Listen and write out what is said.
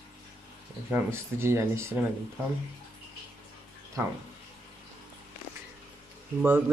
Şu an ısıtıcıyı yerleştiremedim tam. Tamam. Balıklar.